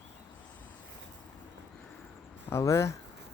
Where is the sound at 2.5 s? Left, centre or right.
Left.